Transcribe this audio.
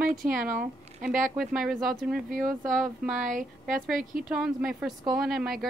My channel. I'm back with my results and reviews of my raspberry ketones, my Forskolin, and my